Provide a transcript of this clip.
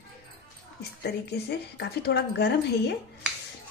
इस तरीके से। काफ़ी थोड़ा गर्म है ये।